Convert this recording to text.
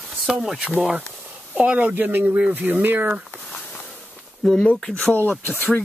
So much more. Auto dimming rear view mirror, remote control up to 3